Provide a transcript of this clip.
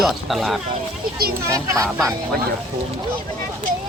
ยอดตลาด ของป่าบ้านหัวนา